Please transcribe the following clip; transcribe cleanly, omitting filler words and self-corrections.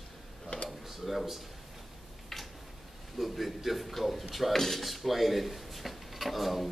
So that was a little bit difficult to try to explain it.